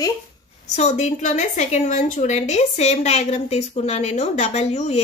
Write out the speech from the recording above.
So దీంట్లోనే second one చూడండి, same diagram తీసుకున్నా నేను.